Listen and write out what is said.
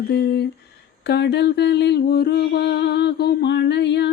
கடல்களில் உருவாகும்.